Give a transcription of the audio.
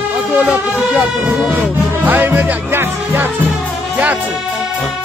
Adu o leacã di gheatsã, nu, nu. Hai, imediat, gheatsã, gheatsã, gheatsã.